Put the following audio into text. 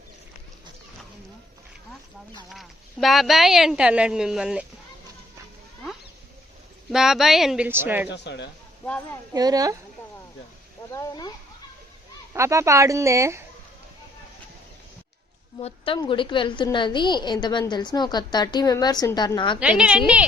బాబాయ్ అంటున్నాడు మిమ్మల్ని, బాబాయ్ అని పిలిచినాడు. ఎవరు? ఆ పాప ఆడుందే. మొత్తం గుడికి వెళ్తున్నది ఎంతమంది తెలిసిన ఒక 30 మెంబర్స్ ఉంటారు నాకు తెలిసి.